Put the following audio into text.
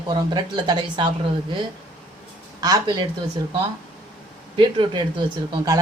போகிறோம். பிரெட்டில் தடவி சாப்பிட்றதுக்கு ஆப்பிள் எடுத்து வச்சுருக்கோம், பீட்ரூட் எடுத்து வச்சுருக்கோம்.